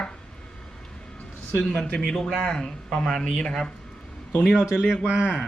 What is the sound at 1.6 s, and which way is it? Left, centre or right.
Speech, left.